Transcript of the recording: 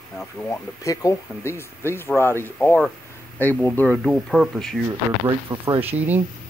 Now, if you're wanting to pickle, and these varieties are able, they're a dual purpose. They're great for fresh eating.